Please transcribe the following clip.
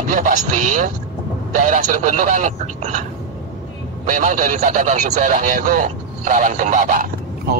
Dia pasti daerah Cirebon itu kan memang dari catatan sejarahnya itu rawan gempa, Pak.